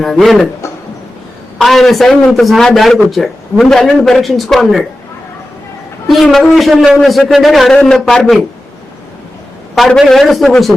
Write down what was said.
అన్నది. ఆయన సైన్యంతో సహా దాడికి వచ్చాడు. ముందు అల్లుడిని పరీక్షించుకో అన్నాడు. ఈ మగ వేషంలో ఉన్న శిఖండిని అడవుల్లో పారిపోయింది. పారిపోయి ఏడుస్తూ కూర్చుంది.